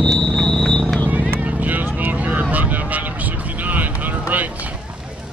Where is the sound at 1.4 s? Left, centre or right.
Right.